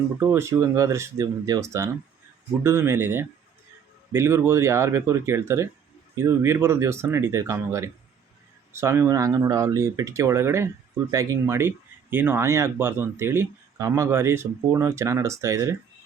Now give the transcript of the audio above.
ಬಂದ್ಬಿಟ್ಟು ಶಿವಗಂಗಾಧರೇಶ್ವರ ದೇವಸ್ಥಾನ ಗುಡ್ಡದ ಮೇಲಿದೆ. ಬೆಲಗೂರಿಗೆ ಹೋದ್ರೆ ಯಾರು ಬೇಕಾದ್ರೂ ಕೇಳ್ತಾರೆ. ಇದು ವೀರಭದ್ರ ದೇವಸ್ಥಾನ ನಡೀತಾ ಇದೆ ಕಾಮಗಾರಿ. ಸ್ವಾಮಿ ಹಂಗ ನೋಡ, ಅಲ್ಲಿ ಪೆಟ್ಟಿಗೆ ಒಳಗಡೆ ಫುಲ್ ಪ್ಯಾಕಿಂಗ್ ಮಾಡಿ ಏನು ಹಾನಿ ಆಗಬಾರ್ದು ಅಂತೇಳಿ ಕಾಮಗಾರಿ ಸಂಪೂರ್ಣವಾಗಿ ಚೆನ್ನಾಗಿ ನಡೆಸ್ತಾ ಇದ್ದಾರೆ.